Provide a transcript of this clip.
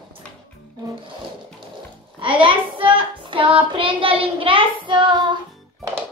Adesso stiamo aprendo l'ingresso.